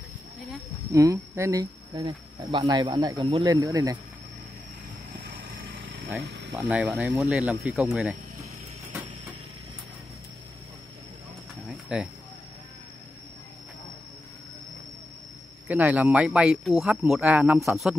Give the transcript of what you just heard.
Ừ, lên đi. Đây này. Bạn này bạn lại còn muốn lên nữa đây này. Đấy, bạn này bạn ấy muốn lên làm phi công rồi này. Đấy, đây. Cái này là máy bay UH-1A năm sản xuất.